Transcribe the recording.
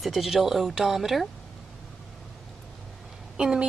The digital odometer. In the